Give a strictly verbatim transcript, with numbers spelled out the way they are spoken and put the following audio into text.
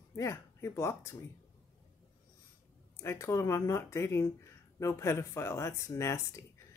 Yeah, he blocked me. I told him I'm not dating no pedophile. That's nasty.